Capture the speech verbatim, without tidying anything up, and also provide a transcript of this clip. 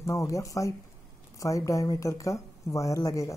कितना हो गया, five five diameter का वायर लगेगा।